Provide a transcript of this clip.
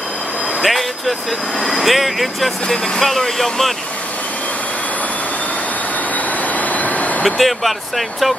They're interested in the color of your money. But then by the same token,